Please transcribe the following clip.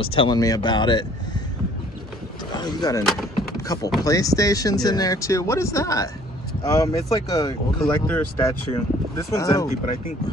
Was telling me about it. Oh, you got a couple PlayStations in there too. What is that? It's like a collector statue. This one's empty, but I think.